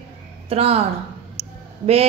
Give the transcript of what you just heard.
3, 2.